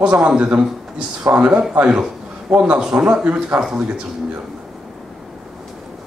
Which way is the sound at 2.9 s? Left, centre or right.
Right.